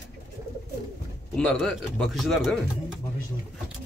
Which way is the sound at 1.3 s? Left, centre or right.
Centre.